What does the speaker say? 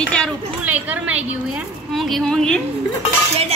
બિચારું ફૂલ કરમાઈ ગયું હે, હોંગી હોંગી.